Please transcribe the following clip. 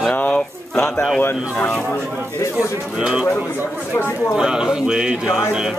No, not that one. No. No. That was way down there.